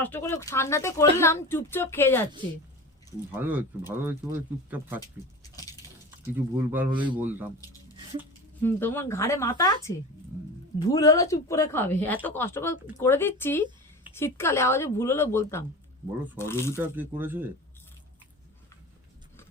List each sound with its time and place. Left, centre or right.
0.0 s speech: centre
3.3 s speech: centre
6.3 s speech: centre
6.9 s speech: centre
7.2 s speech: centre
8.6 s speech: centre
16.8 s speech: centre